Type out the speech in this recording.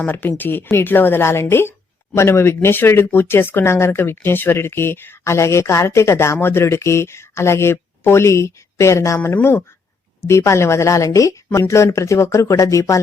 సమర్పించి నీటిలో వదలాలండి. మనము విఘ్నేశ్వరుడికి పూజ చేసుకున్నాం కనుక విఘ్నేశ్వరుడికి, అలాగే కార్తీక దామోదరుడికి, అలాగే పోలి పేరున మనము దీపాలను వదలాలండి. ఇంట్లోని ప్రతి ఒక్కరు కూడా దీపాలను.